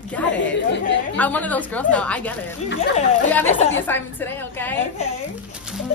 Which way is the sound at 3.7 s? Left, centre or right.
Centre.